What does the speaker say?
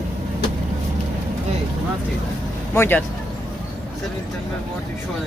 Hey, Marti. Mondjad. Szerintem meg Martin soha.